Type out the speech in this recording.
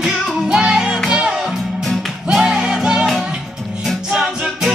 You whether times are good.